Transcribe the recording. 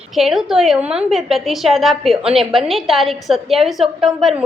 ખેડૂતોએ ઉમંગભેર પ્રતિસાદ આપ્યો અને બંને તારીખ 27 ઓક્ટોબર.